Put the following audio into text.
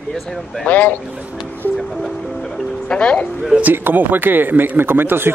Fue. Sí, ¿cómo fue que me comenta su hijo?